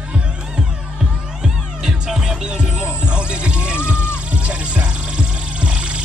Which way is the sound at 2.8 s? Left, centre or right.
Right.